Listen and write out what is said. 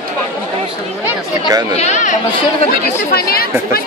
Τι κάνετε; Καλώς ήρθατε κι εσείς.